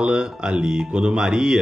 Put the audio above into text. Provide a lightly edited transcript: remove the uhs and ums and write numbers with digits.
Ali, quando Maria